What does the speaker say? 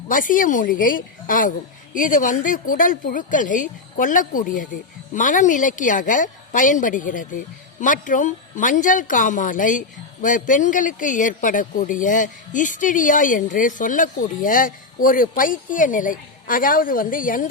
வசிய மூலிகை ஆகும். இது குடல் புழுக்களை கொல்லக்கூடியது, மனம் இலக்கியாக பயன்படுகிறது. மற்றும் மஞ்சள் காமாலை, பெண்களுக்கு ஏற்படக்கூடிய ஹிஸ்டீரியா என்று சொல்லக்கூடிய ஒரு பைத்திய நிலை, அதாவது எந்த